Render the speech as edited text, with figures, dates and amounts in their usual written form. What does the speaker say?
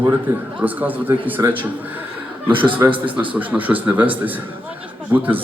Говорити, розказувати якісь речі, на щось вестись, на щось не вестись, бути.